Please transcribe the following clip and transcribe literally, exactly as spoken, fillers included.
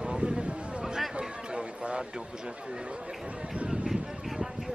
To vypadá dobře, ty.